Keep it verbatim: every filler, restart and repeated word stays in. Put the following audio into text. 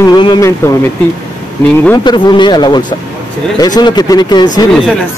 Ningún momento me metí ningún perfume a la bolsa. Eso es lo que tiene que decirme.